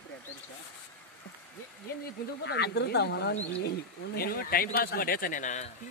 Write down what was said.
నేను time pass కొట్టేసా నేనా?